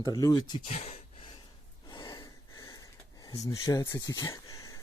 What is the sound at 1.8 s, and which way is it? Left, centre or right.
Gasp, centre.